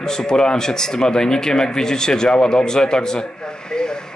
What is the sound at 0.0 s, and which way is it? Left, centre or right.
Speech, centre.